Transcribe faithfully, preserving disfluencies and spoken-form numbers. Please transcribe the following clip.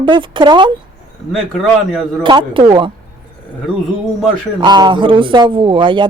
Кран? Не кран я зробив. Като. Грузову машину. А, я зробив. Грузову, а я.